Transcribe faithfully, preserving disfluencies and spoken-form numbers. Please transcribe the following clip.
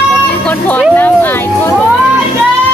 มีคนผอนน้ำอายคน